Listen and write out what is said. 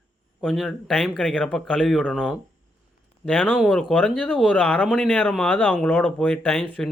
கொஞ்சம் டைம் கிடைக்கிறப்ப கழுவி விடணும். தினம் ஒரு குறைஞ்சது ஒரு அரை மணி நேரமாவது அவங்களோட போய் டைம் ஸ்பெண்ட்.